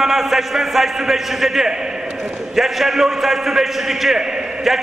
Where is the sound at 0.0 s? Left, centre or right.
Centre.